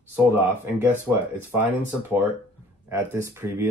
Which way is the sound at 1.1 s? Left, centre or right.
Centre.